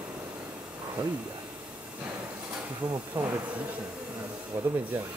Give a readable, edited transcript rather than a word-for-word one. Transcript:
可以呀。就说嘛，碰了个极品，我都没见过。